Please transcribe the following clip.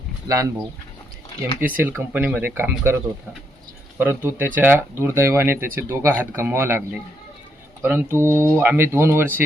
लहान भाऊ MPCL कंपनीमध्ये काम करत होता, परंतु त्याच्या दुर्दैवाने त्याचे दोघं हात गमवावे लागले. परंतु आम्ही 2 वर्षे.